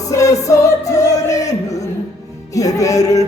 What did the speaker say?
곳에서 드리는 예배를.